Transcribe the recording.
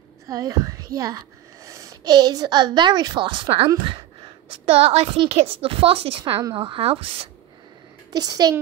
So yeah, it is a very fast fan. I think it's the fastest fan in our house. This thing.